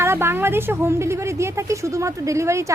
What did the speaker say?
সারা বাংলাদেশে home delivery দিয়ে থাকি, শুধুমাত্র ডেলিভারি।